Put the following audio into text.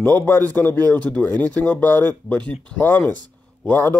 Nobody's going to be able to do anything about it, but he promised.